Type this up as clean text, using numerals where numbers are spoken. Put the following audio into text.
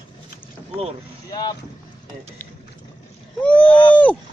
Lur. Siap.